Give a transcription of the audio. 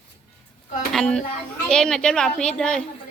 อันเองน่ะจนว่าพิษเลย